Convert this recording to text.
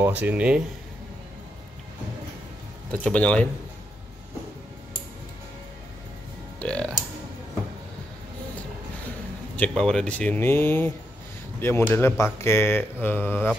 Bawah sini kita coba nyalain. Dah. Jack powernya di sini. Dia modelnya pakai apa?